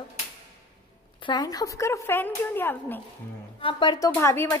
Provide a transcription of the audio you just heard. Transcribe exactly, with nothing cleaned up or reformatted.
Fan of करो, fan क्यों दिया आपने? यहाँ पर तो भाभी।